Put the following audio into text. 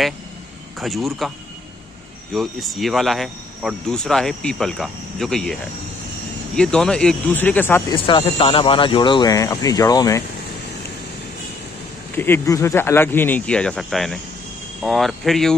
है खजूर का जो इस ये वाला है, और दूसरा है पीपल का जो कि ये है। ये दोनों एक दूसरे के साथ इस तरह से ताना बाना जोड़े हुए हैं अपनी जड़ों में कि एक दूसरे से अलग ही नहीं किया जा सकता इन्हें। और फिर ये।